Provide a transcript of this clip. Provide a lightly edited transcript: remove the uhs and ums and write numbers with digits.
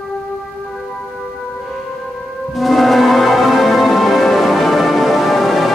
(no speech)